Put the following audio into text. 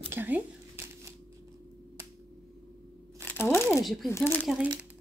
Carré? Ah ouais, j'ai pris le diamant carré.